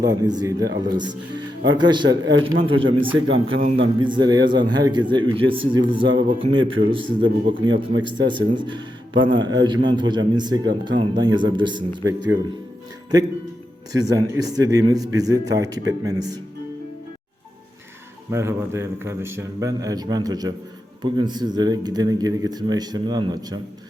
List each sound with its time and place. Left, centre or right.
0.0 s a man's voice: centre
6.6 s speech: right
7.2 s a man's voice: centre
13.9 s speech: centre
18.3 s speech: centre